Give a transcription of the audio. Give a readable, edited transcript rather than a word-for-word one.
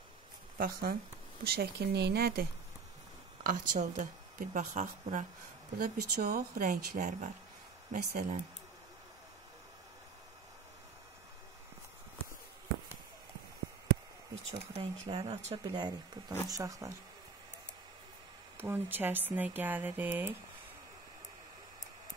Baxın, bu şəkil neynədir? Açıldı. Bir baxaq bura. Burada bir çox rənglər var. Məsələn, bir çox rəngləri aça bilərik buradan uşaqlar. Bunun içərisinə gəlirik.